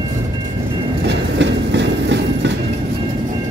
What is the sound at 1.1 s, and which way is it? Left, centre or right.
Train, right.